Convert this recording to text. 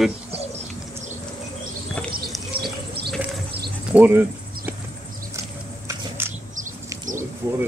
Pored. Pored, pored.